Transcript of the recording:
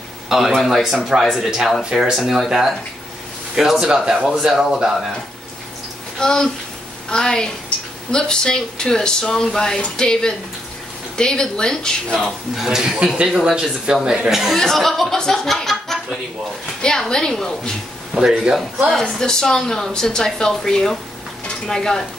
You won like some prize at a talent fair or something like that? Tell us about that. What was that all about, man? I lip synced to a song by David Lynch. No, Lenny Welch. David Lynch is a filmmaker. No. What's his name? Lenny Welch. Yeah, Lenny Welch. Well, there you go. Close. The song Since I Fell For You, and I got